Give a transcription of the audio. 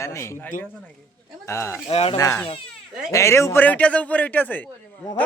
হ্যাঁ, না। এই রে, উপরে উঠেছে, উপরে উঠেছে।